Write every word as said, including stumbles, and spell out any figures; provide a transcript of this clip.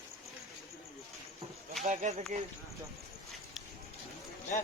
দেখি।